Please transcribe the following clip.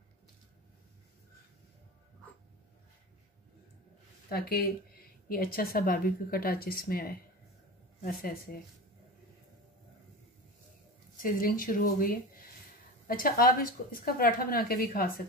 ताकि ये अच्छा सा बारबेक्यू का टच इसमें आए। बस ऐसे सिजलिंग शुरू हो गई है। अच्छा, आप इसको इसका पराठा बना के भी खा सकते।